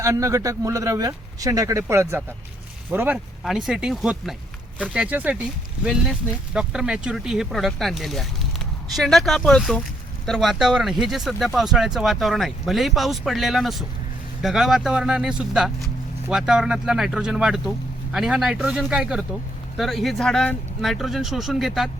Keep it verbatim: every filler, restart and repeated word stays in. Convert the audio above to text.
अन्नघटक, मूलद्रव्य शेंड्याकडे पळत जातात, बरोबर, आणि सेटिंग होत नाही. तर त्याच्यासाठी वेलनेसने डॉक्टर मॅच्युरिटी हे प्रोडक्ट आणलेले आहे. शेंडा का पळतो? तर वातावरण, हे जे सध्या पावसाळ्याचं वातावरण आहे, भलेही पाऊस पडलेला नसो, ढगाळ वातावरणाने सुद्धा वातावरणातला नायट्रोजन वाढतो आणि हा नायट्रोजन काय करतो, तर हे झाडं नायट्रोजन शोषून घेतात.